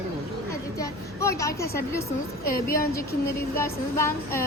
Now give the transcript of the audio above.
Hadi gel. Bu arada arkadaşlar biliyorsunuz bir öncekileri izlerseniz ben